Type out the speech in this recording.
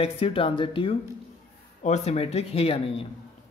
Transitive और symmetric है या नहीं है।